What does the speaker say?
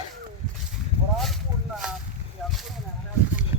వరాలకు ఉన్న ఈ హక్కును నెరవేరుతుంది.